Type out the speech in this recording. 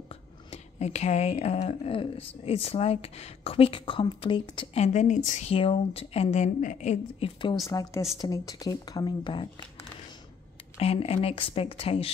Okay, it's like quick conflict, and then it's healed, and then it feels like destiny to keep coming back. And an expectation.